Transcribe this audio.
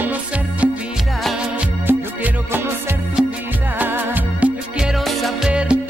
Conocer tu vida, yo quiero conocer tu vida, yo quiero saber.